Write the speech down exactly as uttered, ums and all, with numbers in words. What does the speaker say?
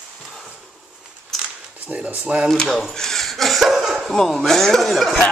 This nigga done slammed the door. Come on, man. Ain't a